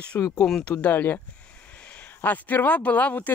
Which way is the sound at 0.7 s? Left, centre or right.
Left.